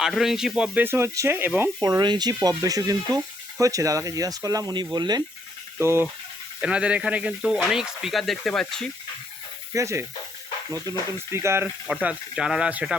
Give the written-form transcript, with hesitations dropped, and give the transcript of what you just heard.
18 ইঞ্চি pop বেসও হচ্ছে এবং 15 ইঞ্চি pop বেসও কিন্তু হচ্ছে। দাদাকে জিজ্ঞাসা করলাম, উনি বললেন। তো এনাদের এখানে কিন্তু অনেক স্পিকার দেখতে পাচ্ছি, ঠিক আছে, নতুন নতুন স্পিকার, অর্থাৎ যারা সেট।